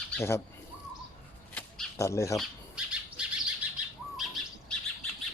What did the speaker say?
นะครับ ตัดเลยครับ